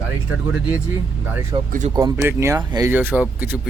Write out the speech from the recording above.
গাড়ি স্টার্ট করে দিয়েছি, গাড়ি সব কিছু কমপ্লিট নেওয়া, এই যে সব কিছু।